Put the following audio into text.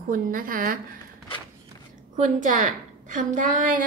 คุณนะคะ คุณจะทำได้นะ